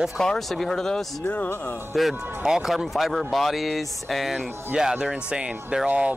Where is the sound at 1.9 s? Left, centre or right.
Centre.